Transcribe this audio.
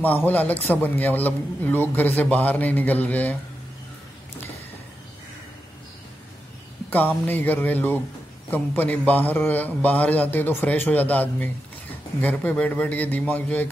माहौल अलग सा बन गया, मतलब लोग घर से बाहर नहीं निकल रहे हैं, काम नहीं कर रहे लोग, कंपनी बाहर बाहर जाते हैं तो फ्रेश हो जाता आदमी। घर पे बैठ बैठ के दिमाग जो है।